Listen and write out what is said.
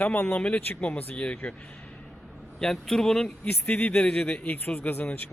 Tam anlamıyla çıkmaması gerekiyor. Yani turbonun istediği derecede egzoz gazının çıkması.